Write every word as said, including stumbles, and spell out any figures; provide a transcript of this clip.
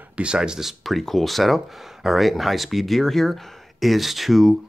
besides this pretty cool setup, all right, and high-speed gear here, is to